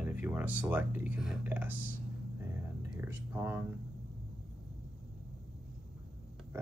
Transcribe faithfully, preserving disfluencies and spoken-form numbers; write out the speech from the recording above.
And if you want to select it, you can hit S. And here's Pong.